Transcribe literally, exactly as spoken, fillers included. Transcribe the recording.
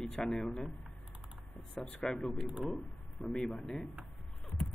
ဒီ channel ကိုလည်း subscribe လုပ်ပေးဖို့မမေ့ပါနဲ့။